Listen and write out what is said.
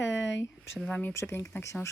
Hej! Przed Wami przepiękna książka.